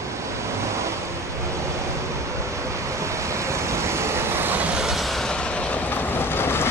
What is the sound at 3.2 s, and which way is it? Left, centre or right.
Vehicle, right.